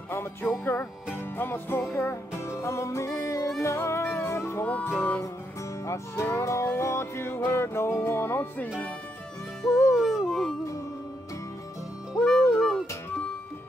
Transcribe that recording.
I'm a joker, I'm a smoker, I'm a midnight toker. I sure don't want to hurt no one on sea. Woo, woo.